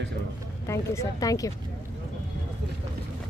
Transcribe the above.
Thank you sir, thank you.